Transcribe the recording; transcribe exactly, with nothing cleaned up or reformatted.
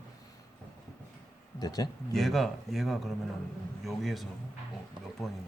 됐지? 얘가 얘가 그러면은 여기에서 어, 몇 번인?